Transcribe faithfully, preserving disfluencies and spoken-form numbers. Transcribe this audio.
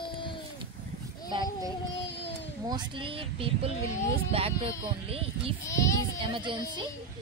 Back brake. Mostly people will use back brake only if it is emergency.